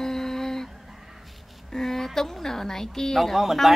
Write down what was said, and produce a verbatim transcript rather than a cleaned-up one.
À, túng đồ này kia. Đâu có mình.